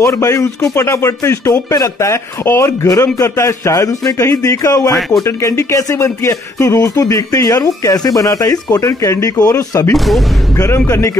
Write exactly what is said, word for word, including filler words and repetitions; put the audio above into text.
और भाई उसको फटाफट से स्टोव पे रखता है और गर्म करता है। शायद उसने कहीं देखा हुआ है कॉटन कैंडी कैसे बनती है। तो दोस्तों देखते हैं यार वो कैसे बनाता है इस कॉटन कैंडी को। और सभी को गर्म करने के।